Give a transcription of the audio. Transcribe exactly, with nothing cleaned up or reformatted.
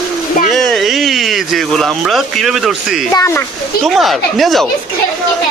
এ এই যেগুলো আমরা কিভাবে ধরছি? তোমার নিয়ে যাও।